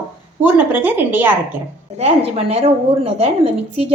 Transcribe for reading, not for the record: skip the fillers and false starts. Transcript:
ஊறின பிறகு ரெண்டையும் அரைக்கிறேன். இதை 5 மணி நேரம் ஊறினதை நம்ம மிக்சி.